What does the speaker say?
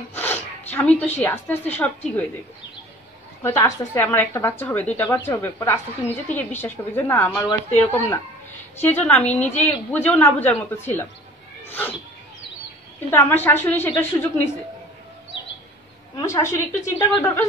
স্বামী তো সে আস্তে আস্তে সব ঠিক হয়ে যাবে, হয়তো আস্তে আস্তে আমার একটা বাচ্চা হবে, দুইটা বাচ্চা হবে, পরে আস্তে আস্তে নিজে থেকে বিশ্বাস করবে যে না, আমার ওয়াইফ তো এরকম না। সেজন্য আমি নিজে বুঝেও না বোঝার মতো ছিলাম, কিন্তু আমার শাশুড়ি সেটা সুযোগ নিছে। আমার শাশুড়ি একটু চিন্তা করা দরকার।